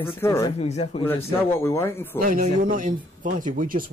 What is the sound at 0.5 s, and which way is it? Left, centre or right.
Speech, left.